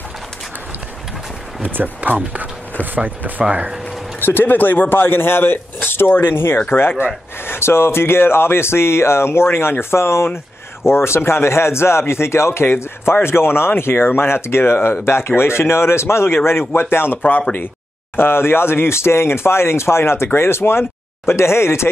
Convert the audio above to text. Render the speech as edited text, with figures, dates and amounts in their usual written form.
It's a pump to fight the fire. So typically we're probably going to have it stored in here, correct? Right. So if you get obviously warning on your phone or some kind of a heads up, you think, okay, fire's going on here. We might have to get an evacuation notice. Might as well get ready to wet down the property. The odds of you staying and fighting is probably not the greatest one, but to take